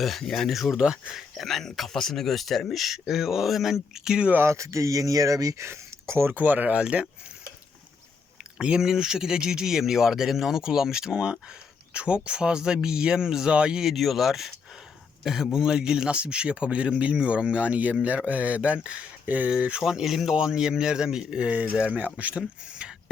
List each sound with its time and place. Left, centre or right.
0.0 s speech: centre
4.4 s speech: right
6.3 s speech: right
8.5 s speech: centre
13.8 s speech: centre; by 19.5 s right
19.5 s speech: centre
21.5 s speech: right
22.4 s speech: centre